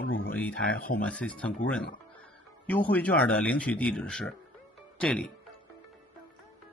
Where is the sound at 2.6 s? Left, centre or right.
Centre.